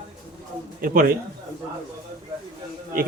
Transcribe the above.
এরপরে।